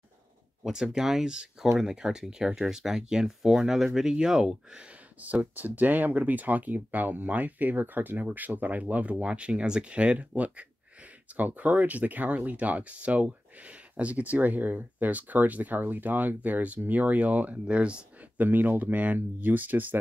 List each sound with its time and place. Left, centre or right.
0.7 s speech: centre
5.2 s speech: right
18.4 s speech: right